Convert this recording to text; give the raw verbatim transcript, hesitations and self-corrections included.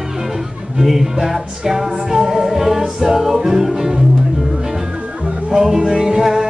Neath that sky so blue, holding hands.